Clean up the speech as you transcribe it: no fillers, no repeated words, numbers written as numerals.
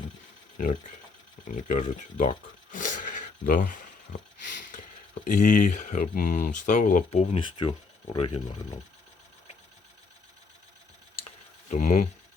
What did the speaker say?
Як вони кажуть, DAC. Да? І ставила повністю оригінально. Тому.